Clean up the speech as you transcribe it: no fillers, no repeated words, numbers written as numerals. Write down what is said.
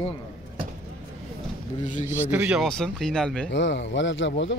125. Shitirga olsin, qiynalmay. Ha, variantlar borda.